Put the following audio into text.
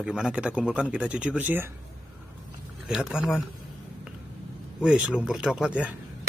Bagaimana kita kumpulkan, kita cuci bersih ya. Lihat kawan-kawan. Wih, lumpur coklat ya.